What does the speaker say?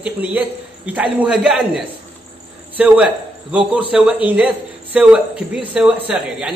تقنيات يتعلموها كاع الناس، سواء ذكور سواء إناث، سواء كبير سواء صغير. يعني.